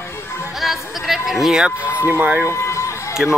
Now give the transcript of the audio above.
Она сфотографирует? Нет, снимаю. Кино.